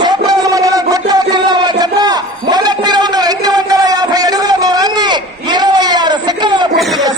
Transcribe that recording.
చేబ్రోలు మండలం గుంటూరు జిల్లా వారి జత మొదటి రౌండ్ 250 అడుగుల దూరాన్ని 26 సెకండ్ల పూర్తి.